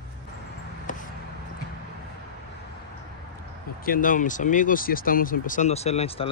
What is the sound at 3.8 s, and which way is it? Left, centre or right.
Speech, left.